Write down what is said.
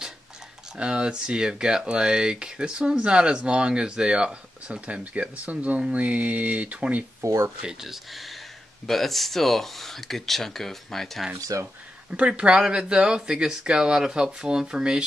Let's see, I've got like, this one's not as long as they sometimes get. This one's only 24 pages, but that's still a good chunk of my time. So I'm pretty proud of it though. I think it's got a lot of helpful information.